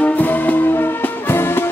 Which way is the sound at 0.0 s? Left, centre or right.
Left.